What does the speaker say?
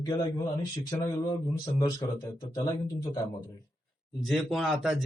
आरोग्याला घेऊन आणि शिक्षणाला घेऊन संघर्ष करत आहेत, तर त्याला घेऊन तुमचं काय मत राहील? जे कोण आता.